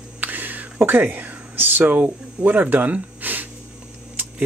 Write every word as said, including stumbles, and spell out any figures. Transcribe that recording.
Okay, so what I've done